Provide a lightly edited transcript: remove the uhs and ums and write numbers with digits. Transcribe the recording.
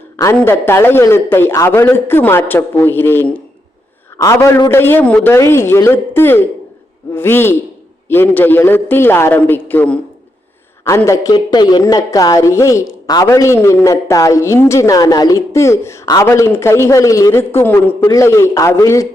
அந்த தலையெழுத்தை அவளுக்கு மாற்றப் போகிறேன். அவளுடைய முதல் எழுத்து வி என்ற எழுத்தில் ஆரம்பிக்கும். அந்த கெட்ட எண்ணக்காரியை அவளின் எண்ணத்தால் இன்று நான் அழித்து அவளின் கைகளில் இருக்கும் உன் பிள்ளையை அவிழ்த்து.